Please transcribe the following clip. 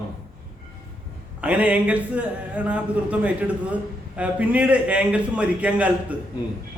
അങ്ങനെ ഏംഗൽസ് ആണ് ആ പിതൃത്വം ഏറ്റെടുത്തത്. പിന്നീട് ഏംഗൽസ് മരിക്കാൻ കാലത്ത്.